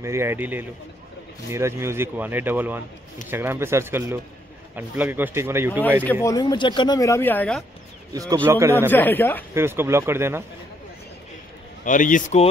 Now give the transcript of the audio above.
मेरी आईडी ले लो, Neeraj music 1811, Instagram पे सर्च कर लो, अनप्लग एकॉस्टिक मेरा यूट्यूब आईडी है। इसके फॉलोइंग में चेक करना, मेरा भी आएगा। इसको ब्लॉक कर देना, फिर उसको ब्लॉक कर देना। और इसको।